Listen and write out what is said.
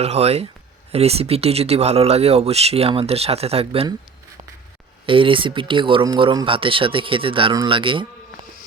হয়। রেসিপিটি যদি ভালো লাগে অবশ্যই আমাদের সাথে থাকবেন। এই রেসিপিটি গরম গরম ভাতের সাথে খেতে দারুণ লাগে।